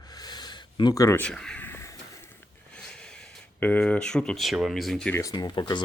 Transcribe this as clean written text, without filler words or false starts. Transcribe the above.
Ну, короче. Що тут ще вам із інтересного показати?